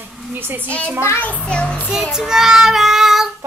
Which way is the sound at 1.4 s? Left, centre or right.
Left.